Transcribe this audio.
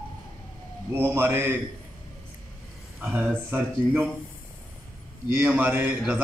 वो हमारे सर चिंगम, ये हमारे रज़ा।